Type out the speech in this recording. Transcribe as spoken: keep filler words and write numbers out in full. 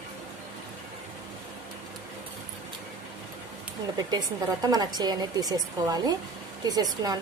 ఇంకా పెట్టేసిన తర్వాత మన చేయి అనేది తీసేసుకోవాలి. తీసేసుకున్న.